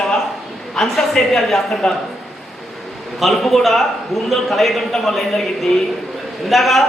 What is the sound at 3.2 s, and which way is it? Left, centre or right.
Speech, centre.